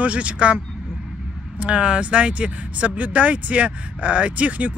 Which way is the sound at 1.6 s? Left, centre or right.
Right.